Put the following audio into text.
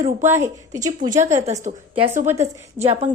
रूप आहे तिची पूजा करत असतो. त्यासोबतच जे आपण